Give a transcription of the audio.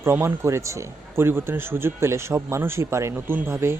প্রমাণ করেছে, পরিবর্তনের সুযোগ পেলে সব মানুষই পারে নতুনভাবে।